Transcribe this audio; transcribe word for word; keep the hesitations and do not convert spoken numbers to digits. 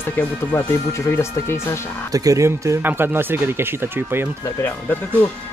Tokie būtų buvę, tai būčiau žaidęs su tokiais aš. Tokie rimti. Jam kada nors irgi reikia šitą čiui paimt. Dar prie. Bet kokių.